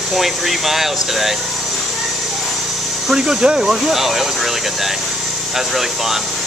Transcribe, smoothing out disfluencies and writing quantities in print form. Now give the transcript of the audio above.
0.3 miles today. Pretty good day, wasn't it? Oh, it was a really good day. That was really fun.